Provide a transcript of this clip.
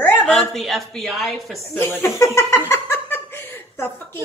Of the FBI facility. The fucking